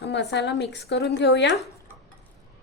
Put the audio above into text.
मसाला mix करून घेऊया.